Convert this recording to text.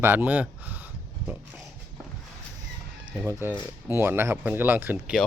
บาดมือ นี่เพิ่นก็ม้วนนะครับ เพิ่นกำลังขึ้นเกลียว